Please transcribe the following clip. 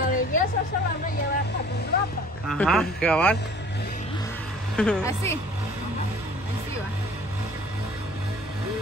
La belleza solo la lleva hasta con ropa. Ajá, cabal. Así. Así va.